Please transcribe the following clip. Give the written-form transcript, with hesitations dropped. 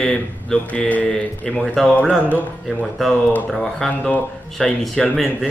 Lo que hemos estado hablando, hemos estado trabajando ya inicialmente.